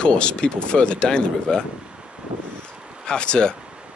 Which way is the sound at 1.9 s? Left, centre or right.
Right.